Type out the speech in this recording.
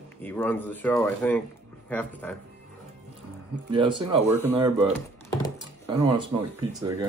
He runs the show, I think, half the time. Yeah, I was thinking about working there, but I don't want to smell like pizza again.